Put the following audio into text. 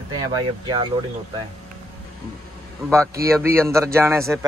देखते हैं भाई अब क्या लोडिंग होता है। बाकी अभी अंदर जाने से।